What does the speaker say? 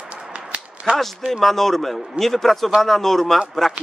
Każdy ma normę. Niewypracowana norma, brak.